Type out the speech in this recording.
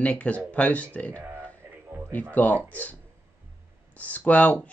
Nick has posted, you've got Squelch,